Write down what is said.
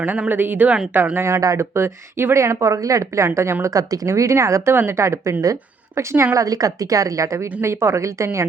നമ്മളിത് കണ്ടിട്ടാണ് ഞങ്ങളുടെ അടുപ്പ്. ഇവിടെയാണ് പുറകിലെ അടുപ്പിലാണ് കേട്ടോ നമ്മൾ കത്തിക്കുന്നത്. വീടിനകത്ത് വന്നിട്ട് അടുപ്പുണ്ട്, പക്ഷെ ഞങ്ങൾ അതിൽ കത്തിക്കാറില്ല കേട്ടോ. വീടിന്റെ ഈ പുറകിൽ തന്നെയാണ്.